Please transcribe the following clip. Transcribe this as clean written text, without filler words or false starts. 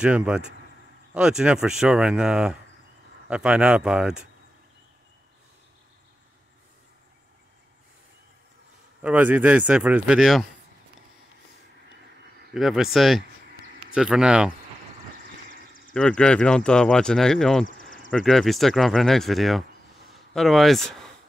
June, but I'll let you know for sure when I find out about it. Otherwise, you did say for this video. You definitely say that's it for now. You regret if you don't watch the next, you don't regret if you stick around for the next video. Otherwise,